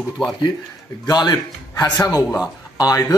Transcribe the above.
Sübut var ki, Qalib Həsənovla aiddir.